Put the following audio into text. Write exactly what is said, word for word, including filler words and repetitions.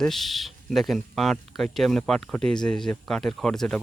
দেখেন পাট কাইটে মানে পাট খটে যে যে কাঠের খড় যেটা।